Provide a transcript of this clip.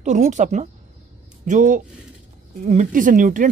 तो रूट्स अपना जो मिट्टी से न्यूट्रिएंट।